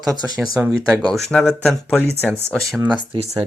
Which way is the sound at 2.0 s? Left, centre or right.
Left.